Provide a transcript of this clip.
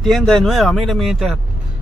Tienda es nueva, miren, mi gente.